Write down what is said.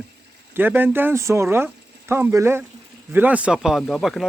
Geben'den sonra tam böyle viraj sapağında bakın.